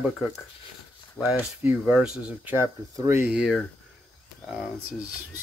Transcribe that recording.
Habakkuk, last few verses of chapter 3 here. This is